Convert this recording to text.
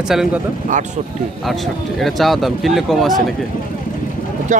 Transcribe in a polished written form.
চালেন কত? 68। 68। এটা চাওয়া দাম, কিনলে কম আছে নাকি?